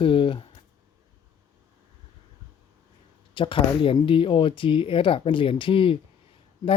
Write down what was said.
คือ จะขายเหรียญ DOGS อ่ะเป็นเหรียญที่ ได้